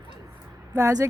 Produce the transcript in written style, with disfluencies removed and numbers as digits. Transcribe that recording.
Bence.